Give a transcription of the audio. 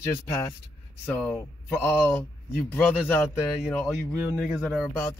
Just passed. So for all you brothers out there, you know, all you real niggas that are about